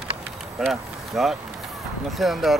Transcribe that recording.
Pará, no sé dónde.